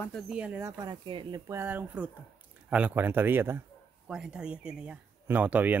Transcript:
¿Cuántos días le da para que le pueda dar un fruto? A los 40 días, ¿está? 40 días tiene ya. No, todavía.